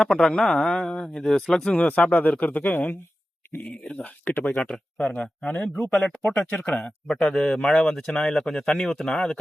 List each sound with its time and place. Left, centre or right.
0.0 s speech: centre
1.7 s speech: left
4.4 s speech: centre
7.3 s speech: centre
7.7 s speech: left
7.9 s speech: centre